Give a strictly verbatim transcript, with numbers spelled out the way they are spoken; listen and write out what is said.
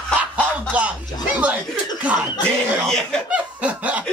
Oh God. He like, God damn. Yeah.